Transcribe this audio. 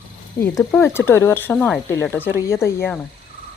ഇതിപ്പോൾ വെച്ചിട്ട് ഒരു വർഷമൊന്നും ആയിട്ടില്ല കേട്ടോ, ചെറിയ തയ്യാണ്.